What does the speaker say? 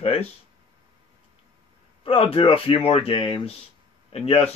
Pace. But I'll do a few more games. And yes,